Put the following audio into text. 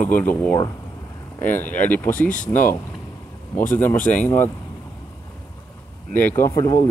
To go to war. And are they pussies? No. Most of them are saying, you know what? They're comfortable.